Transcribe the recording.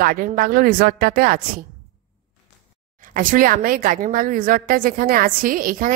Garden bungalow রিসর্টটাতে আছি। Actually আমরা এই গার্ডেন বাংলো রিসর্টটা যেখানে আছি, এখানে।